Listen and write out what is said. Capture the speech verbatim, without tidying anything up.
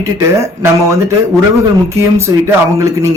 விட்டுட்டு நம்ம வந்துட்டு உறவுகள் முக்கியம்னு சொல்லிட்டு அவங்களுக்கு நீங்க.